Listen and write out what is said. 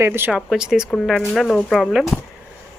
లేదు షాప్కి వచ్చి తీసుకుంటానన్నా నో ప్రాబ్లం.